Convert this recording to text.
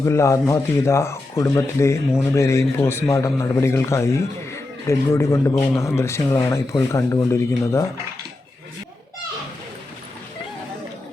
ആത്മഹത്യ ചെയ്ത കുടുംബത്തിലെ 3 പേരെയും പോസ്റ്റ്മോർട്ടം നടപടികൾക്കായി ഡെഡ് ബോഡി കൊണ്ടുപോകുന്ന ദൃശ്യങ്ങളാണ് ഇപ്പോൾ കണ്ടുകൊണ്ടിരിക്കുന്നത്.